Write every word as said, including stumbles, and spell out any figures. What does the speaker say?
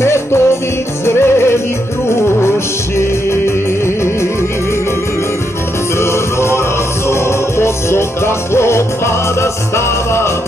Cvetovi zreli kruši. Crno raso, Koso kako pada stava.